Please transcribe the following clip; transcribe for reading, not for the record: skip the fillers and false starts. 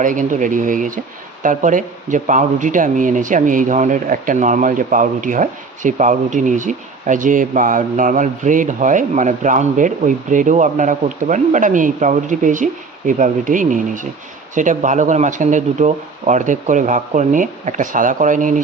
কিন্তু রেডি হয়ে গেছে। তারপরে যে পাউরুটিটা আমি এনেছি, আমি এই ধরনের একটা নর্মাল যে পাউরুটি হয় সেই পাউরুটি নিয়েছি। আর যে নর্মাল ব্রেড হয়, মানে ব্রাউন ব্রেড, ওই ব্রেডও আপনারা করতে পারেন, বাট আমি এই পাউরুটি পেয়েছি, এই পাউরুটিই নিয়ে নিয়েছি। সেটা ভালো করে মাঝখান দিয়ে দুটো অর্ধেক করে ভাগ করে নিয়ে একটা সাদা কড়াই নিয়ে নিয়েছি।